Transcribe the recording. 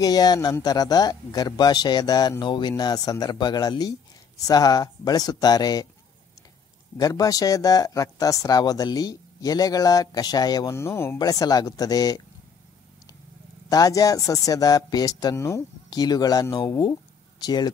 ಹೆರಿಗೆಯ ನಂತರದ ಗರ್ಭಾಶಯದ ನೋವಿನ ಸಂದರ್ಭಗಳಲ್ಲಿ ಸಹ ಬಳಸುತ್ತಾರೆ. ಗರ್ಭಾಶಯದ ರಕ್ತಸ್ರಾವದಲ್ಲಿ ಎಲೆಗಳ ಕಷಾಯವನ್ನು ಬಳಸಲಾಗುತ್ತದೆ. ತಾಜಾ ಸಸ್ಯದ ಪೇಸ್ಟನ್ನು ಕೀಲುಗಳ ನೋವು, ಚೇಳು.